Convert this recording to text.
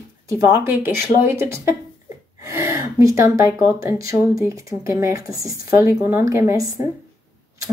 Die Waage geschleudert, mich dann bei Gott entschuldigt und gemerkt, das ist völlig unangemessen.